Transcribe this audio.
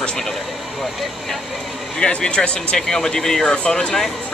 First window there. Yeah. Would you guys be interested in taking home a DVD or a photo tonight?